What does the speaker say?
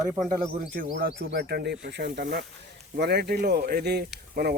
వరి పంటల గురించి కూడా చూపెట్టండి ప్రశాంత్ అన్న. వెరైటీలో ఏది మన.